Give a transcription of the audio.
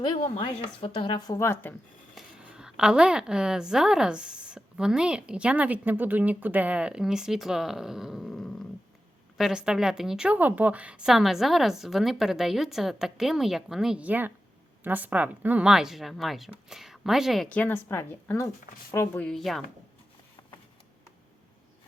Майже сфотографувати. Але зараз вони, я навіть не буду нікуди ні світло переставляти нічого, бо саме зараз вони передаються такими, як вони є насправді. Ну, майже, майже. Майже як є насправді. А ну, спробую я.